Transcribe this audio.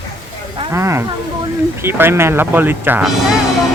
อ้าว ทำบุญ พี่ไปแมนรับบริจาค